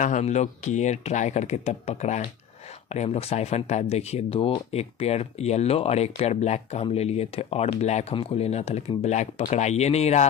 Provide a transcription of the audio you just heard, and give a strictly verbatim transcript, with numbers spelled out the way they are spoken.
हम लोग किए ट्राई करके तब पकड़ाए। और हम लोग साइफन पाइप देखिए, दो, एक पेयर येलो और एक पेयर ब्लैक का हम ले लिए थे, और ब्लैक हमको लेना था लेकिन ब्लैक पकड़ाइए नहीं रहा।